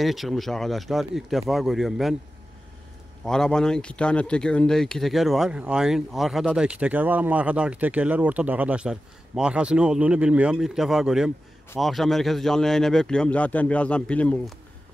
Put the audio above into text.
Yeni çıkmış arkadaşlar. İlk defa görüyorum ben. Arabanın iki tane teki önde iki teker var. Aynı arkada da iki teker var ama arkadaki tekerler ortada arkadaşlar. Markası ne olduğunu bilmiyorum. İlk defa görüyorum. Akşam herkesi canlı yayına bekliyorum. Zaten birazdan pilim bu.